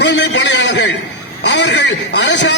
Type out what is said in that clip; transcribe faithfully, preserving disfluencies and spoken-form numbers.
தூய்மை பணியாளர்கள் அவர்கள் அரசாங்க.